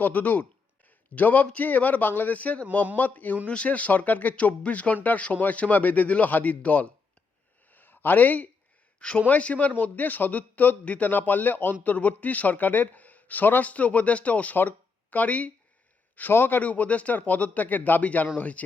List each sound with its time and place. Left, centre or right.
0.0 s a man's voice: left
0.9 s a sound: left
1.5 s a man's voice: left
7.7 s a sound: left
9.0 s a man's voice: left
16.3 s a man's voice: left